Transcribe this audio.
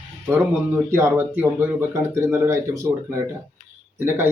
വെറും 369 രൂപക്കാണ് ഇത്രയും നല്ലൊരു ഐറ്റംസ് കൊടുക്കുന്നത് കേട്ടോ. ഇതിന്റെ കൈ.